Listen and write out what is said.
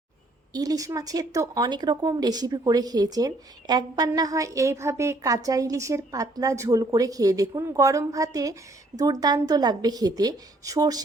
ইলিশ মাছের তো অনেক রকম রেসিপি করে খেয়েছেন, একবার না হয় এইভাবে কাঁচা ইলিশের পাতলা ঝোল করে খেয়ে দেখুন, গরম ভাতে দুর্দান্ত লাগবে খেতে। সর্ষে।